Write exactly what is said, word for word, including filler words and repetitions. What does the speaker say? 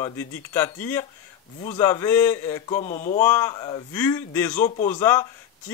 De dictature. Vous avez, comme moi, vu des opposants qui